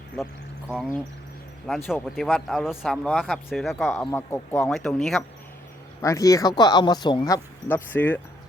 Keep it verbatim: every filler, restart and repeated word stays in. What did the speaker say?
รถของ ร้านโชคปฏิวัติเอารถสามล้อครับ ซื้อแล้วก็เอามากกองไว้ตรงนี้ครับ บางทีเขาก็เอามาส่งครับ รับซื้อ